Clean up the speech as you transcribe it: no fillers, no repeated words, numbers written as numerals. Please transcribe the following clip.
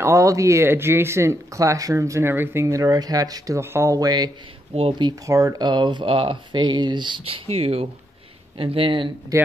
All the adjacent classrooms and everything that are attached to the hallway will be part of phase 2. And then